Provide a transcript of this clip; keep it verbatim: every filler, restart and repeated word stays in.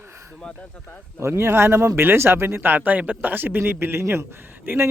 Dumadaan sa taas. Huwag niyo nga naman bilhin, sabi ni tatay. Ba't ba kasi binibili niyo? Tingnan.